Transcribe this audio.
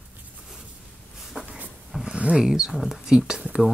And these are the feet that go